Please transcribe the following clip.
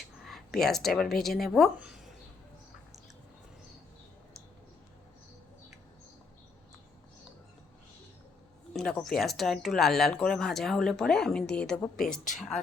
পেঁয়াজটা এবার ভেজে নেব। দেখো পেঁয়াজটা একটু লাল লাল করে ভাজা হলে পরে আমি দিয়ে দেবো পেস্ট। আর